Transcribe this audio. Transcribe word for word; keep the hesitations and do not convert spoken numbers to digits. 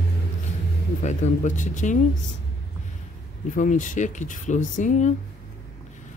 E vai dando batidinhas. E vamos encher aqui de florzinha.